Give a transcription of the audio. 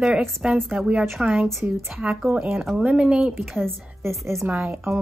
Expense that we are trying to tackle and eliminate, because this is my